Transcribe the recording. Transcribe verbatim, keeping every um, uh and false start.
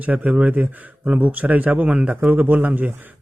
আর ফেব্রুয়ারিতে বললাম বুক ছাড়াই যাবো, মানে ডাক্তারবাবুকে বললাম যে।